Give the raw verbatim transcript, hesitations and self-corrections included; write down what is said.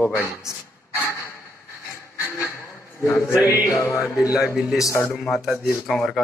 भाई यहाँ पे लिखा हुआ है बिल्ला बिल्ली साडू माता दीप कंवर का।